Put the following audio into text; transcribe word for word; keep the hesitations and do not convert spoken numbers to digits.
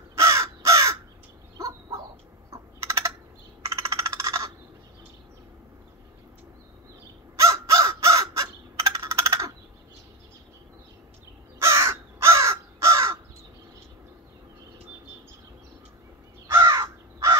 (no speech)